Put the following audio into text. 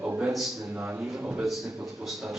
Obecny na nim, obecny pod postacią.